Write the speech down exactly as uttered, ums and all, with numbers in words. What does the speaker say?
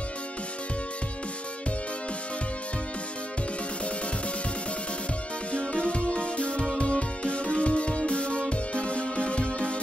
(no speech)